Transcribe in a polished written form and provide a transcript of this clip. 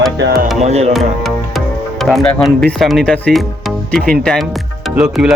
একটা মজা হলো না। তো আমরা এখন বিশ্রাম নিতেছি, টিফিন টাইম। লক্ষ্মীবিলাস।